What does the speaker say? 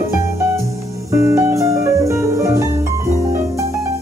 (no speech)